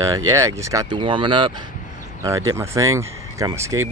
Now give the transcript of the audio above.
Yeah, I just got through warming up. Did my thing, got my skateboard.